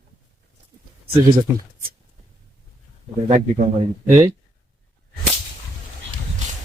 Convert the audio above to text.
এই।